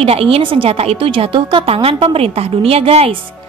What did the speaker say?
Tidak ingin senjata itu jatuh ke tangan pemerintah dunia guys.